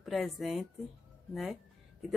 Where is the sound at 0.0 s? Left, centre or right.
Centre.